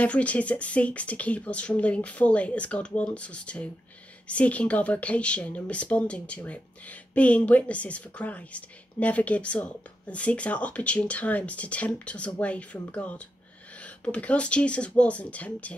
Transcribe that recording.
Whatever it is that seeks to keep us from living fully as God wants us to, seeking our vocation and responding to it, being witnesses for Christ, never gives up and seeks out opportune times to tempt us away from God. But because Jesus wasn't tempted,